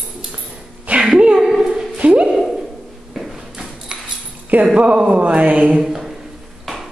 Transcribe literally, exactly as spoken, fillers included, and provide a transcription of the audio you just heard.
Come here. Come here. Good boy.